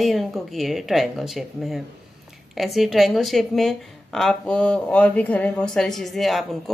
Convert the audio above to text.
उनको कि ये ट्रायंगल शेप में है। ऐसे ही ट्रायंगल शेप में आप और भी घर में बहुत सारी चीज़ें आप उनको।